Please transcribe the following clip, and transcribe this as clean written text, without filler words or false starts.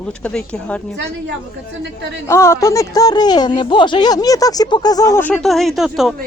Яблучка деякі гарні. Це не яблука, це нектарини. А, то нектарини. Боже, мені так всі показало, що то гей, то то.